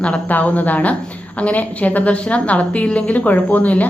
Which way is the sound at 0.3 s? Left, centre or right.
Left.